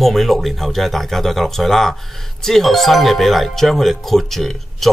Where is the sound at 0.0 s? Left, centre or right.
Centre.